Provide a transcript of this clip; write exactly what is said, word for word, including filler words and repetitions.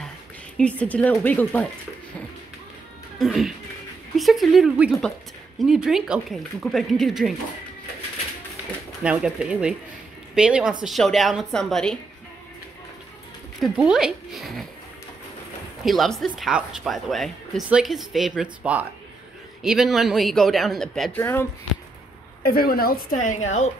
You're such a little wiggle butt. You're such a little wiggle butt. You need a drink? Okay, we'll go back and get a drink. Now we got Bailey. Bailey wants to show down with somebody. Good boy. He loves this couch, by the way. This is like his favorite spot. Even when we go down in the bedroom, everyone else to hang out.